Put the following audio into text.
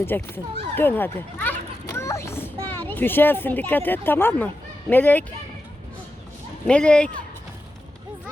Döneceksin. Dön hadi. Düşersin, dikkat et, tamam mı? Melek. Melek.